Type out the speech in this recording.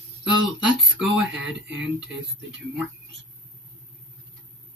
So let's go ahead and taste the Tim Hortons.